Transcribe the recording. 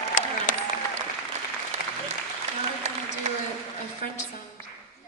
Now we're going to do a French song.